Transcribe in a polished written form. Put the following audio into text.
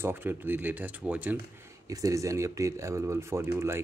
Software to the latest version. If there is any update available for you, like.